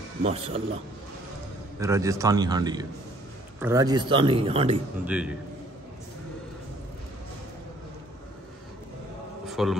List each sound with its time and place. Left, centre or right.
0.2 s a man's voice: centre
1.8 s a man's voice: centre
5.0 s a man's voice: centre
9.5 s a man's voice: centre